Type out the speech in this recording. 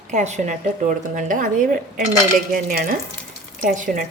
Cashew nut ഇട്ട് കൊടുക്കുന്നുണ്ട്. അതേ എണ്ണയിലേക്ക് തന്നെയാണ് കാഷ്യൂനട്ട്.